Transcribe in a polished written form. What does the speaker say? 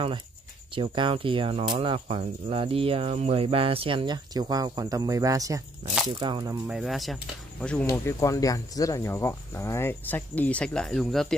Này, chiều cao thì nó là khoảng là đi 13 cm nhá, chiều cao khoảng tầm 13 cm. Đấy, chiều cao là 13 cm. Nói chung một cái con đèn rất là nhỏ gọn. Đấy, xách đi xách lại dùng rất tiện.